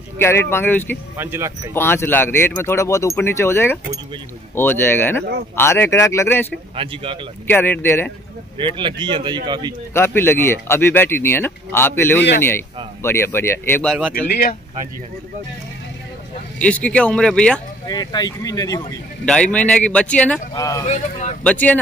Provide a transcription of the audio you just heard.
क्या रेट मांग रहे हो इसकी? 5 लाख है। 5 लाख। रेट में थोड़ा बहुत ऊपर नीचे हो जाएगा? हो जाएगा जी, हो जाएगा है ना। आ रहे ग्राहक लग रहे हैं इसके? हाँ जी, गाहक लग। क्या रेट दे रहे हैं? रेट लगी जाता जी, काफी। काफी लगी है, अभी बैठी नहीं है ना, आपके लेवल में नहीं आई। हाँ। बढ़िया बढ़िया। एक बार बात चल रही है। हाँ जी, हाँ जी। इसकी क्या उम्र है भैया? ये 2.5 महीने की होगी। 2.5 महीने की बच्ची है ना? हाँ। बच्ची है ना?